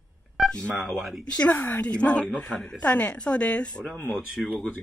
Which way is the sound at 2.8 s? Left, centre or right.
Left.